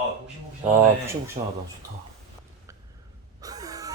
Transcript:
아, 푹신푹신하다. 좋다.